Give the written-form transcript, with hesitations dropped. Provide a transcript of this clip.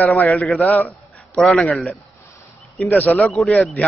எழுதுகிறதா புராணங்கள்ல. இந்த சொல்லக்கூடிய.